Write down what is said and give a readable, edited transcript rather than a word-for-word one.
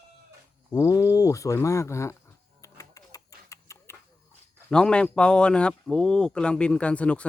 โอ้สวยมากนะฮะ น้องแมงปอนะครับโอ้กำลังบินกันสนุกส